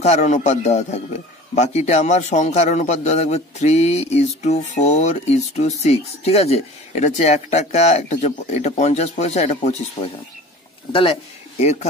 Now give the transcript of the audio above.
অনুপাত দেওয়া থাকবে, বাকিটা আমার সংখ্যার অনুপাত দেওয়া থাকবে 3:4:6, ঠিক আছে? এটা হচ্ছে 1 টাকা, একটা হচ্ছে এটা 50 পয়সা, এটা 25 পয়সা। তাহলে।